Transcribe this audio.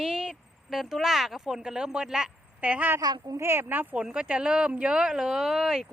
เดือนตุลาก็ฝนก็เริ่มเบิดแล้ว แต่ถ้าทางกรุงเทพนะ ฝนก็จะเริ่มเยอะเลย